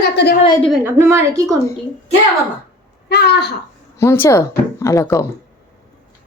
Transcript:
ধাক্কা দিয়ে ফেলাই দিবেন। আপনি মারে কি কোনটি? কে আমার মা? আহা। শুনছ? আলা কও।